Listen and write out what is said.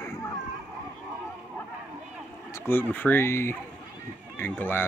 It's gluten-free and glass.